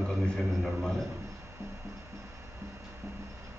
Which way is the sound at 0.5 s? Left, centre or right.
Centre.